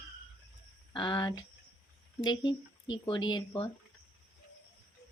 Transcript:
আর দেখি কি করি এরপর।